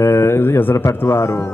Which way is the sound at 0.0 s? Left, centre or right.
Left.